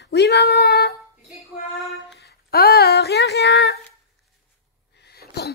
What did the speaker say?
Oui, maman. Tu fais quoi? Oh, rien, rien. Bon,